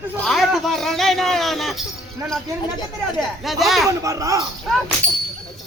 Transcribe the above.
பாட்டு பாடுறானா என்ன? நான் எனக்கு தெரியாது. என்னது? பாட்டு பாடுறா.